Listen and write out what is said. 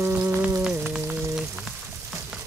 (no speech)